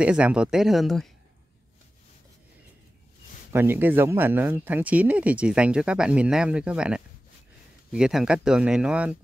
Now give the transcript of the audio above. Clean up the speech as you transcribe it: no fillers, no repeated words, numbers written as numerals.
Dễ dàng vào Tết hơn thôi. Còn những cái giống mà nó tháng 9 ấy thì chỉ dành cho các bạn miền Nam thôi các bạn ạ. Vì cái thằng Cát Tường này nó.